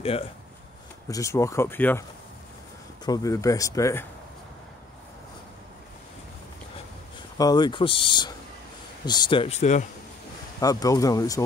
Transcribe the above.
Yeah, we'll just walk up here. Probably the best bet. Oh look, there's steps there. That building looks